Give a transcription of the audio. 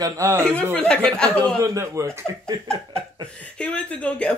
An hour. He went for like an hour. There was no network. He went to go get a